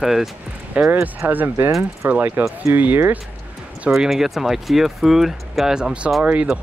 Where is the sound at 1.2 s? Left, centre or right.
Right.